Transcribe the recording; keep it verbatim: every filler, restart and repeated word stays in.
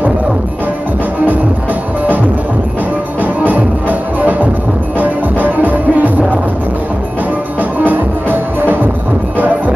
(no speech)